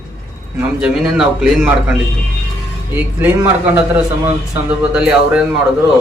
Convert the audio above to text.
ನಮ್ಮ ಜಮೀನನ್ನು ನಾವು ಕ್ಲೀನ್ ಮಾಡ್ಕೊಂಡಿದ್ದು. ಈ ಕ್ಲೀನ್ ಮಾಡ್ಕೊಂಡತ್ರ ಸಂದರ್ಭದಲ್ಲಿ ಅವ್ರೇನು ಮಾಡಿದ್ರು.